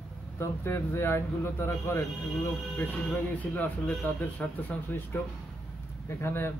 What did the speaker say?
তন্ত্রের যে আইনগুলো তারা করেন এগুলো বেশিরভাগই ছিল আসলে তাদের স্বার্থ সংশ্লিষ্ট। এখানে।